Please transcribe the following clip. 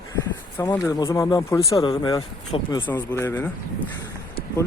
Tamam dedim, o zaman ben polisi ararım eğer sokmuyorsanız buraya beni.